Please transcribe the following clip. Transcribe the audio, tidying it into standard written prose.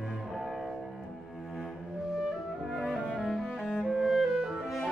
(no speech)